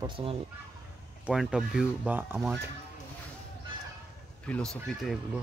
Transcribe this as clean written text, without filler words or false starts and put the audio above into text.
Personal point of view বা আমার ফিলোসফিতে এগুলো।